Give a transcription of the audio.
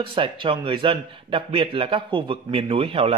Nước sạch cho người dân, đặc biệt là các khu vực miền núi hẻo lánh.